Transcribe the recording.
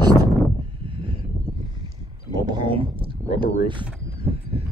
Mobile home, rubber roof.